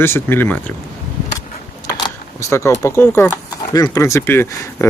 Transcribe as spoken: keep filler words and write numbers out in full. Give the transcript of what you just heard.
десять міліметрів. Ось така упаковка. Він, в принципі,